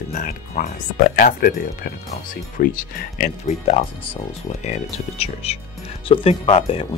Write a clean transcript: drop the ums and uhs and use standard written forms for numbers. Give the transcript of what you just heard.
Denied Christ. But after the day of Pentecost, he preached, and 3,000 souls were added to the church. So think about that.